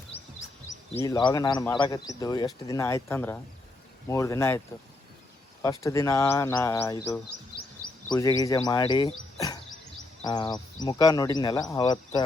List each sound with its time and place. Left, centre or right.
0.9 s a man's voice: centre
5.6 s a man's voice: centre